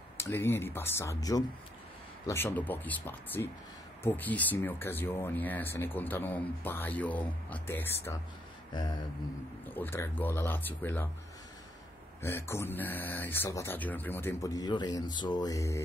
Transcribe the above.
le linee di passaggio, lasciando pochi spazi, pochissime occasioni, se ne contano un paio a testa, oltre al gol a Lazio, quella con il salvataggio nel primo tempo di Di Lorenzo e